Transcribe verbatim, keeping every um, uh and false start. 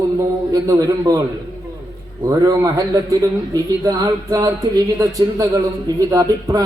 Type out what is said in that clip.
എന്ന് വരുമ്പോൾ ഓരോ മഹല്ലത്തിലും വിവിധ ആൾക്കാർക്ക് വിവിധ ചിന്തകളും വിവിധ അഭിപ്രായ.